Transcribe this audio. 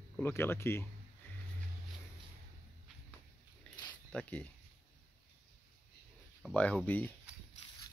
Coloquei ela aqui. Tá aqui. A Baia Rubi.